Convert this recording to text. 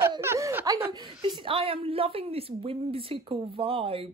I know. I am loving this whimsical vibe.